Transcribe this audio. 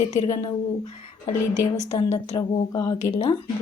ತಿರ್ಗಾ ನಾವು ಅಲ್ಲಿ ದೇವಸ್ಥಾನದ ಹತ್ರ ಹೋಗೋ ಹಾಗಿಲ್ಲ.